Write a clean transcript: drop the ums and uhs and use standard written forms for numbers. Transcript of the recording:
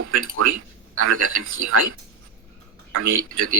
Open করি তাহলে দেখেন কি হয়। আমি যদি